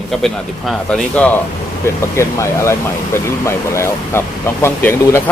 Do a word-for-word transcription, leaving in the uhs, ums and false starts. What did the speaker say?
ก็เป็น อาร์ สิบห้า ตอนนี้ก็เปลี่ยนประเก็นใหม่อะไรใหม่เป็นรุ่นใหม่หมดแล้วครับลองฟังเสียงดูนะครับ